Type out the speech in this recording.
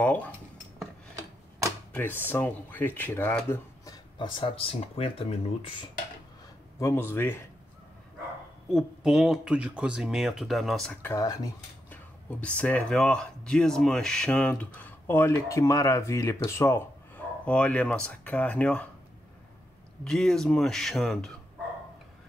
Pressão retirada, passados 50 minutos. Vamos ver o ponto de cozimento da nossa carne. Observe, ó, desmanchando. Olha que maravilha, pessoal. Olha a nossa carne, ó, desmanchando.